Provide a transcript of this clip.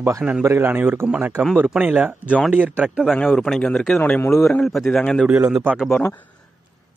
நண்பர்கள் அனைவருக்கும் வணக்கம். விற்பனையில் John Deere tractor தாங்க விற்பனைக்கு வந்திருக்கு. இதனுடைய முழு விவரங்கள் பற்றி தாங்க இந்த வீடியோவில் வந்து பார்க்க போகிறோம்.